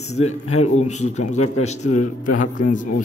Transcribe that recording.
Sizi her olumsuzluktan uzaklaştırır ve haklarınızın